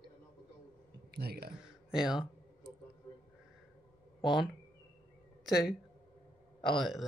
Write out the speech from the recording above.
There you go. There you are. 1, 2. Oh,